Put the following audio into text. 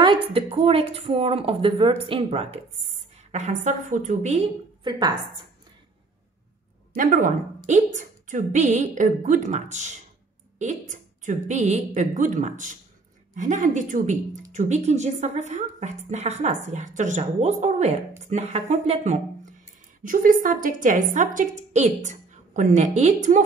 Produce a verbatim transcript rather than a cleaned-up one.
Write the correct form of the verbs in brackets. راح نصرفوا to be في ال past. Number one, it to be a good match. It to be a good match. هنا عندي to be. To be كي نجي نصرفها راح تتنحى خلاص، راح ترجع was or were، تتنحى complètement. نشوف ال subject تاعي، subject it، قلنا it.